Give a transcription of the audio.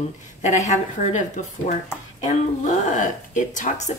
That I haven't heard of before. And look, it talks